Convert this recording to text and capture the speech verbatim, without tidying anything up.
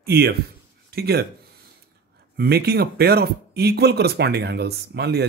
E F, ठीक है, making a pair of equal corresponding angles. मान लिया।